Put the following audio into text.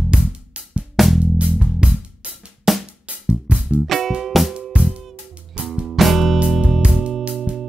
(no speech)